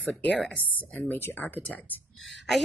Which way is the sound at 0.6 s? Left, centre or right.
Left.